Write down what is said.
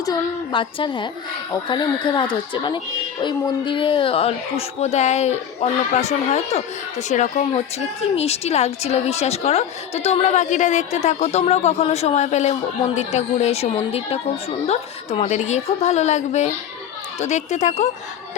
জন বাচ্চার, হ্যাঁ, ওখানে মুখে ভাত হচ্ছে, মানে ওই মন্দিরে পুষ্প দেয়, অন্নপ্রাশন হয় তো তো সেরকম হচ্ছিলো। কি মিষ্টি লাগছিল বিশ্বাস করো। তো তোমরা বাকিটা দেখতে থাকো, তোমরাও কখনো সময় পেলে মন্দিরটা ঘুরে এসো, মন্দিরটা খুব সুন্দর, তোমাদের গিয়ে খুব ভালো লাগবে। তো দেখতে থাকো।